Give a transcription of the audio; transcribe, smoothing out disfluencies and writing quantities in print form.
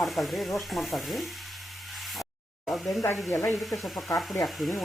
ಮಾಡ್ಕೊಳ್ರಿ, ರೋಸ್ಟ್ ಮಾಡ್ಕೊಳ್ರಿ. ಬೆಂದಾಗಿದೆಯಲ್ಲ, ಇದಕ್ಕೆ ಸ್ವಲ್ಪ ಖಾರ ಪುಡಿ ಹಾಕ್ತೀನಿ.